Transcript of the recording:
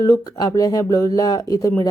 Look आपल्या ह्या ब्लाऊजला इथं मिळाला.